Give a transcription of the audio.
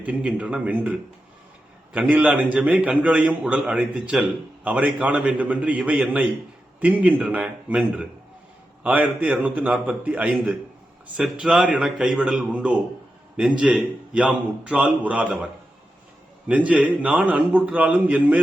தின்கின்றன மென்று. கண்ணில்லா நெஞ்சமே கண்களையும் உடல் அழைத்துச் செல், அவரை காண வேண்டுமென்று இவை என்னை தின்கின்றன மென்று. 1245. செற்றார் என கைவிடல் உண்டோ நெஞ்சே யாம் உற்றால் உறாதவர். நெஞ்சே நான் அன்புற்றாலும் என்மேல்.